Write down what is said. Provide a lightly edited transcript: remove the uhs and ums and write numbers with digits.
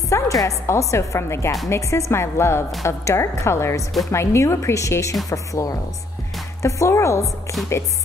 Sundress, also from The Gap, mixes my love of dark colors with my new appreciation for florals. The florals keep it